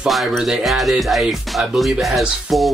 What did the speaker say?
Fiber. They added, I believe it has full